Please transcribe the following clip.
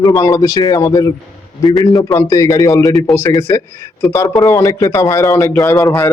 বাংলাদেশে আমাদের বিভিন্ন প্রান্তে এই গাড়ি অলরেডি পৌঁছে গেছে। তো তারপরেও অনেক ক্রেতা ভাইরা, অনেক ড্রাইভার ভাইরা।